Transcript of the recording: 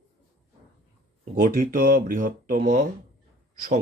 গঠিত বৃহত্তম।